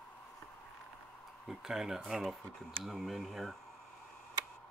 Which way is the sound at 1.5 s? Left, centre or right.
Centre.